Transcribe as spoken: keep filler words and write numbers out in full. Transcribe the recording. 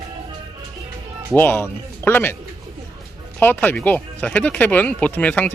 원 콜라맨 파워 타입이고, 자, head cap은 보틈의 상징.